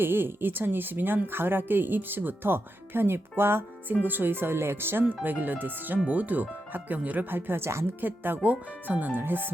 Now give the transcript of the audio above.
2022년 가을학기 입시부터 편입과 Single Choice Election, Regular Decision 모두 합격률을 발표하지 않겠다고 선언을 했습니다.